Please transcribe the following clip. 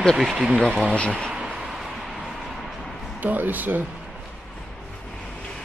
Der richtigen Garage. Da ist er.